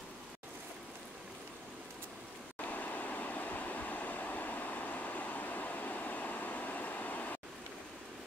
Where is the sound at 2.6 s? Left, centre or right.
Left.